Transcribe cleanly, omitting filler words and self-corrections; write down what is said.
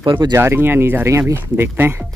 ऊपर को जा रही हैं या नहीं जा रही हैं, अभी देखते हैं।